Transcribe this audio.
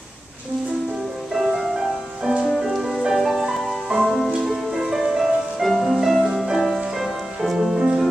(no speech)